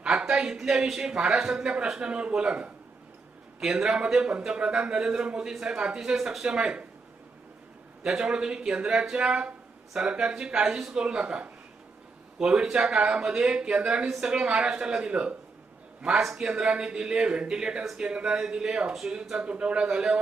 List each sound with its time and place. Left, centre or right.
0.0 s a man's voice: centre
3.6 s a man's voice: centre
6.4 s a man's voice: centre
8.0 s a man's voice: centre
14.0 s a man's voice: centre
14.3 s a man's voice: right